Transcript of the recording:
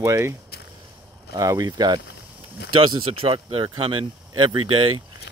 Way. We've got dozens of trucks that are coming every day.